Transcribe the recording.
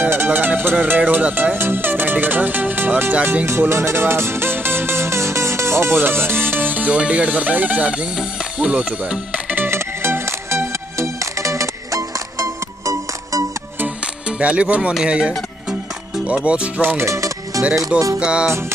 लगाने पर रेड हो जाता है इसका इंडिकेटर, और चार्जिंग फुल होने के बाद ऑफ हो जाता है, जो इंडिकेट करता है कि चार्जिंग फुल हो चुका है। Value for money है ये और बहुत स्ट्रॉन्ग है। मेरे एक दोस्त का।